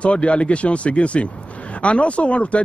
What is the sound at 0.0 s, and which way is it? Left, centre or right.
A man's voice, left.